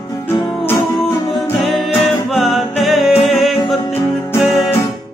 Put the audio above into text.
डूबने वाले को तिनके।